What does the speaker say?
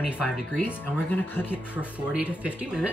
25 degrees, and we're gonna cook it for 40 to 50 minutes.